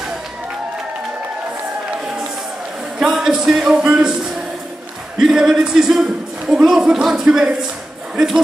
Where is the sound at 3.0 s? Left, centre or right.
Centre.